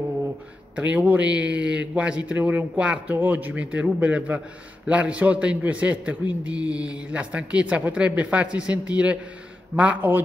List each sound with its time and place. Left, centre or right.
0.7 s a man's voice: centre